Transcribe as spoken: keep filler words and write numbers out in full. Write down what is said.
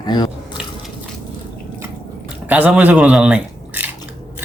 কাঁচামরিচে কোনো জাল নাই।